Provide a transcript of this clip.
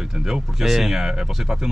Entendeu? Porque assim, você tá tendo